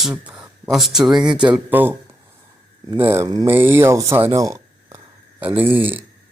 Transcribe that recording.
Mustering ചിലപ്പോൾ May അവസാനമോ അല്ലെങ്കിൽ.